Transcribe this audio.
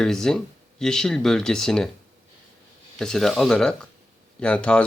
Cevizin yeşil bölgesini mesela alarak, yani taze.